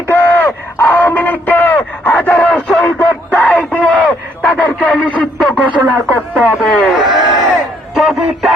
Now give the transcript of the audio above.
আওয়ামী লীগকে হাজারো শহীদের দায় দিয়ে তাদেরকে নিষিদ্ধ ঘোষণা করতে হবে। যদি।